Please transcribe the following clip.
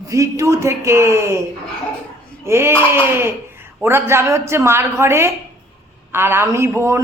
V2 থেকে। ওরা যাবে হচ্ছে মার ঘরে, আর আমি বোন।